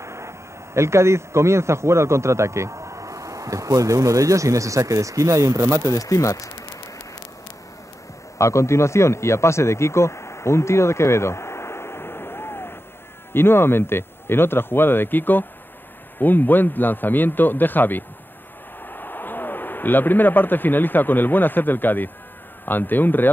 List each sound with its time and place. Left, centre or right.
0.0 s a man's voice: right
6.0 s speech: left
8.4 s a man's voice: left